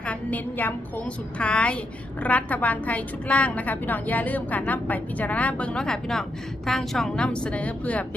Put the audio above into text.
เน้นย้ำโค้งสุดท้าย รัฐบาลไทยชุดล่างนะคะ พี่น้องอย่าลืมค่ะนำไปพิจารณาเบิ่งเนาะค่ะพี่น้องทางช่องนำเสนอเพื่อเป็น